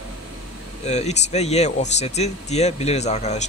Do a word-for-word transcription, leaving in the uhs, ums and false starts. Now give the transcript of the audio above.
E, X ve Y offset'i diyebiliriz arkadaşlar.